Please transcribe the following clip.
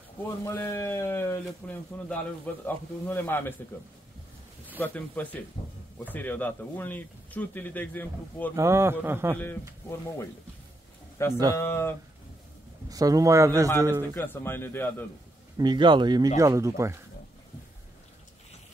Pe urmă le punem în fânul, dar acum nu le mai amestecăm. Scoatem pe serie. O serie odată unii, ciutele, de exemplu, pe urmă cornutele, pe urmă oile. Ca să nu mai aveți mai amestecăm, să mai ne dea de lucru. Migală, e migală după aia. Da.